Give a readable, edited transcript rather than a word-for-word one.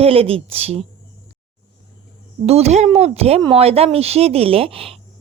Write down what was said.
ঢেলে দিচ্ছি। দুধের মধ্যে ময়দা মিশিয়ে দিলে।